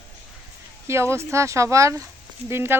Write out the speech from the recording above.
কি অবস্থা সবার? দিনকাল।